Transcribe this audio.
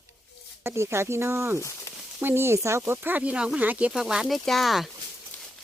สวัสดีค่ะพี่น้อง เมื่อนี้สาวกบพาพี่น้องมาหาเก็บผักหวานได้อจ้า